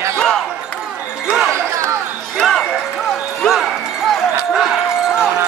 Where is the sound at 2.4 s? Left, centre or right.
Centre.